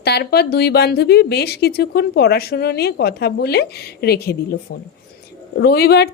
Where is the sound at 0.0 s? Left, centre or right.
Left.